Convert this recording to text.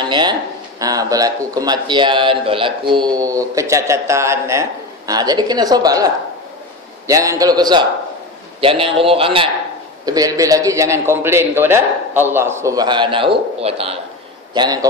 Ya. Berlaku kematian, berlaku kecacatan, ya. Jadi kena sabarlah. Jangan keluh kesah. Jangan rungut hangat. Lebih-lebih lagi jangan komplain kepada Allah Subhanahu wa Taala. Jangan.